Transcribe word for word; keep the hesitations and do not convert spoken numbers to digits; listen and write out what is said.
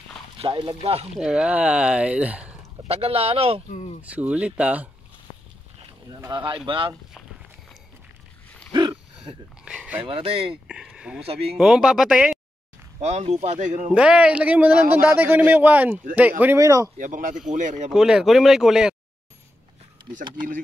Dahil langgam. Alright. Tagal na ano. Sulit ah. Ina, nakakain ba yan? Tayo mo na te. Huwag mo sabihin. Huwag mong papatayin. Parang lupa te, ganun. Hindi, ilagay mo na lang doon dati. Kunin mo yung kwan. Hindi, kunin mo yun oh. Iabang natin cooler. Iabang Cooler. Kunin mo na yung cooler. Isang kilo.